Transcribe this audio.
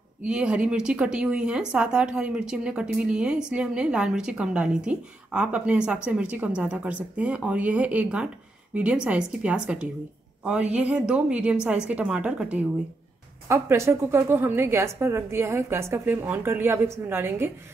ये हरी मिर्ची कटी हुई हैं, 7-8 हरी मिर्ची हमने कटी हुई ली है, इसलिए हमने लाल मिर्ची कम डाली थी। आप अपने हिसाब से मिर्ची कम ज़्यादा कर सकते हैं। और ये है एक गांठ मीडियम साइज़ की प्याज कटी हुई, और ये है 2 मीडियम साइज़ के टमाटर कटे हुए। अब प्रेशर कुकर को हमने गैस पर रख दिया है, गैस का फ्लेम ऑन कर लिया। अब इसमें डालेंगे।